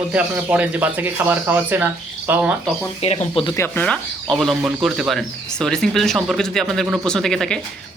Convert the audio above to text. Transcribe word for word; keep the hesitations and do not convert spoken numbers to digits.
মধ্যে আপনারা পড়েন যে বাচ্চাকে খাবার খাওয়াচ্ছে না বাবা মা, তখন এরকম পদ্ধতি আপনারা অবলম্বন করতে পারেন। So racing pigeon সম্পর্কে যদি আপনাদের কোনো প্রশ্ন থেকে থাকে।